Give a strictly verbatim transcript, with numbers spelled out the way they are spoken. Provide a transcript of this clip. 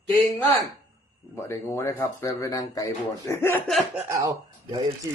เก่งมากบ่ได้โง่นะครับไปไปนั่งไก่บด เอาเดี๋ยว FC.